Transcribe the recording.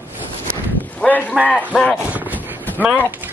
Where's Matt? Matt! Matt!